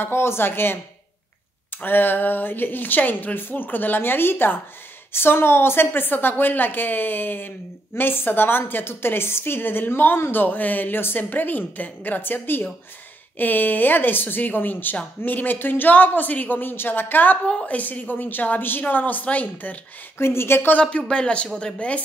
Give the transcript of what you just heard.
Cosa che il centro, il fulcro della mia vita. Sono sempre stata quella che messa davanti a tutte le sfide del mondo e le ho sempre vinte, grazie a Dio. E adesso si ricomincia, mi rimetto in gioco, si ricomincia da capo e si ricomincia vicino alla nostra Inter. Quindi che cosa più bella ci potrebbe essere?